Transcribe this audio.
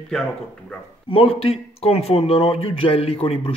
Piano cottura. Molti confondono gli ugelli con i